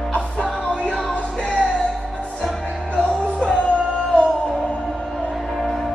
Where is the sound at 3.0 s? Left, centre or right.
Left.